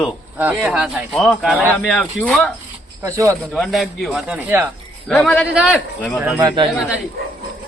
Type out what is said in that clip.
એ હા સાહેબ. હો. કાલે અમે આવશું હો. કશો વાંધો નહીં. ધ્યાન રાખજો. વાંધો નહીં. એ હા. જય માતાજી સાહેબ. જય માતાજી. જય માતાજી.